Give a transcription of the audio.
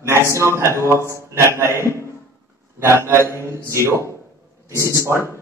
Maximum value of lambda m 0, this is called.